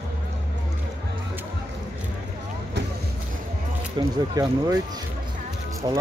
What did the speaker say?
Estamos aqui à noite.